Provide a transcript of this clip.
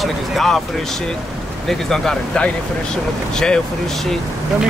Niggas died for this shit. Niggas done got indicted for this shit, went to jail for this shit. You feel me?